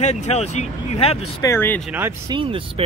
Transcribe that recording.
Ahead and tell us, you have the spare engine. I've seen the spare.